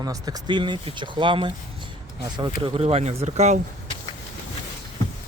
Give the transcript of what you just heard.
У нас текстильний, під чохлами, у нас електрорегулювання дзеркал.